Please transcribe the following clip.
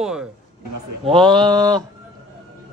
い。わあ。